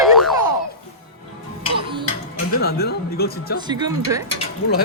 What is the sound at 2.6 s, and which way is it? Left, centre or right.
Speech, left.